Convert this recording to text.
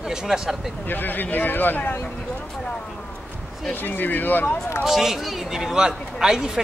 Y es una sartén. Y eso es individual. Es individual. Sí, individual. Hay diferentes.